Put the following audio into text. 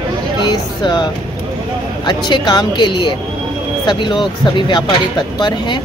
कि इस अच्छे काम के लिए सभी लोग, सभी व्यापारी तत्पर हैं।